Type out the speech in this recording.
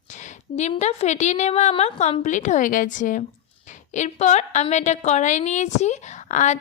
ডিমটা ফেটিয়ে নেওয়া আমার কমপ্লিট হয়ে গেছে। এরপর আমি একটা কড়াই নিয়েছি আর